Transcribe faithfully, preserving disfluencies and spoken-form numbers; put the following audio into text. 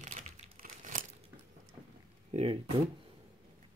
There you go.